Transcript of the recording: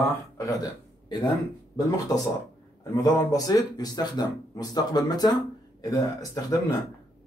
غدا. إذا بالمختصر المضارع البسيط يستخدم مستقبل متى؟ إذا استخدمنا.